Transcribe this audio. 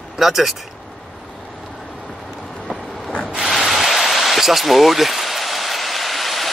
Na cesti. I sad smo ovdje.